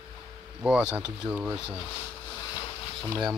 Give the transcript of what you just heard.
Bon, c'est un truc de... Ouais, ça m'a l'air.